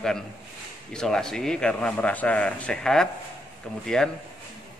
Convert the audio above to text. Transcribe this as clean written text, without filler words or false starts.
Isolasi karena merasa sehat, kemudian.